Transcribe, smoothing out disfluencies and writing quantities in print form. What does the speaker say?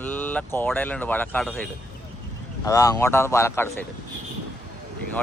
നല്ല കോടയിലുണ്ട് പാലക്കാട് സൈഡ്. അതാ അങ്ങോട്ടാണ് പാലക്കാട് സൈഡ്. ഇങ്ങോട്ട്.